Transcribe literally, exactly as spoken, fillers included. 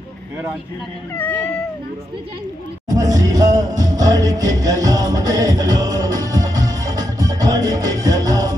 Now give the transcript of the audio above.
रांची में मसीहा पढ़ के कलाम देख लो, पढ़ के कलाम।